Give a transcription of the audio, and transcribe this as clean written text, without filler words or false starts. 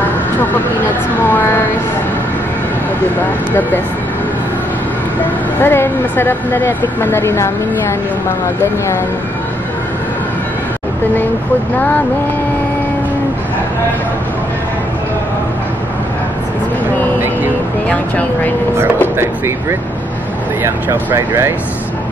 Choco Peanut S'mores. O, diba? The best. Ito rin, masarap na rin. Tikman na rin namin yan, yung mga ganyan. Ito na yung food namin. Thank you. Thank Yang Chow fried rice. Our all-time favorite, the Yang Chow fried rice.